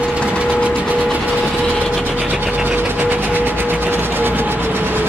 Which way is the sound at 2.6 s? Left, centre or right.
Right.